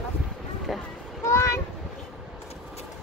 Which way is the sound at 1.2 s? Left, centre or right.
Left.